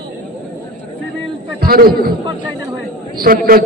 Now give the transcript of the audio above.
ফারুক। ছোট্ট।